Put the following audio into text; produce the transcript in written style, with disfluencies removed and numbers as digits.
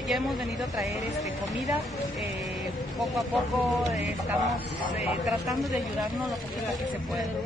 Ya hemos venido a traer comida, poco a poco estamos tratando de ayudarnos lo poquito que se pueda.